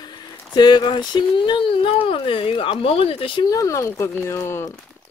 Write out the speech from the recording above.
제가 10년 넘었네요. 이거 안 먹은 지 10년 넘었거든요.